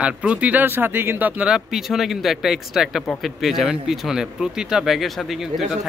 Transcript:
আর প্রতিটার সাথে কিন্তু আপনারা পিছনে কিন্তু একটা এক্সট্রা একটা পকেট পেয়ে যাবেন। পিছনে প্রতিটা ব্যাগের সাথে কিন্তু এটা।